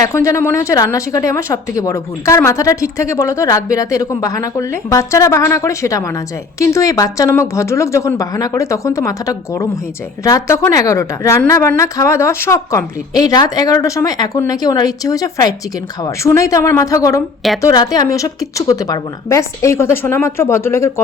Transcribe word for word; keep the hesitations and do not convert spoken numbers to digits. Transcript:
এখন যেন মনে হচ্ছে রান্না শেখাটাই আমার সব থেকে বড় ভুল। কার মাথাটা ঠিক থাকে বলো তো রাত বেরাতে এরকম বাহানা করলে? বাচ্চারা বাহানা করে সেটা মানা যায়, কিন্তু এই বাচ্চা নামক ভদ্রলোক যখন বাহানা করে তখন তো মাথাটা গরম হয়ে যায়। রাত তখন এগারোটা, রান্না বান্না খাওয়া দাওয়া সব কমপ্লিট। এই রাত এগারোটার সময় এখন নাকি ওনার ইচ্ছে হয়েছে ফ্রাইড চিকেন খাওয়ার। শুনেই তো আমার মাথা গরম। এত রাতে আমি ওসব কিচ্ছু করতে পারবো না। ব্যাস, এই কথা শোনা মাত্র ভদ্রলোকের।